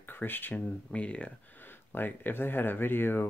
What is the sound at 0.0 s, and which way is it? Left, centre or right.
Speech, left.